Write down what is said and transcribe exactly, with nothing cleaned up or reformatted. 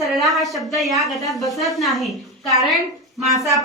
सरळा हा शब्द या गटात बसत नाही, कारण मासा.